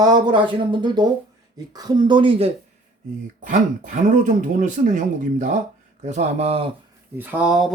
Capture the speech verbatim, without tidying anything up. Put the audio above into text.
사업을 하시는 분들도 이 큰 돈이 이제 이 관, 관으로 좀 돈을 쓰는 형국입니다. 그래서 아마 이 사업을